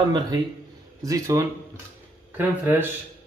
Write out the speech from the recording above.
مرحي، زيتون، crème fraîche.